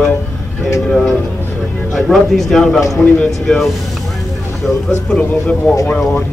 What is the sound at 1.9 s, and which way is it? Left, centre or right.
A man's voice, centre.